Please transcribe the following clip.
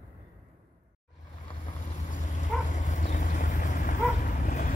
(no speech)